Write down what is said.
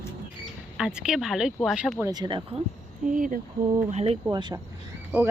আজকে ভালোই কুয়াশা পড়েছে, দেখো, এই দেখো ভালোই কুয়াশা। ও।